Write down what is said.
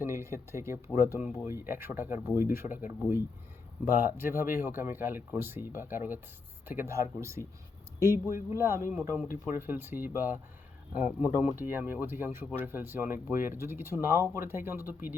নীলক্ষেত থেকে পুরাতন বই, 100 টাকার বই, 200 টাকার বই বা যেভাবেই হোক আমি কালেক্ট করছি বা কারো কাছ থেকে ধার করছি। এই বইগুলো আমি মোটামুটি পড়ে ফেলছি বা মোটামুটি আমি অধিকাংশ পড়ে ফেলছি অনেক বইয়ের। যদি কিছু নাও পড়ে থাকি, অন্তত।